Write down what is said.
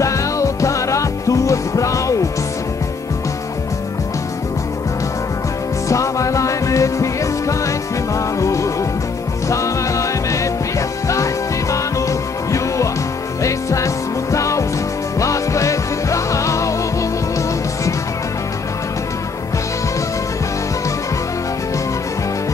Zelta ratos brauks. Savai laimei pieskaiti manu, savai laimei pieskaiti manu, jo es esmu tavs lāčplēsis draugs.